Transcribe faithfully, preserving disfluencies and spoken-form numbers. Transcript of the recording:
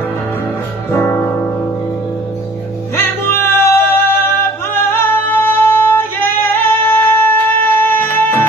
Qué guapa.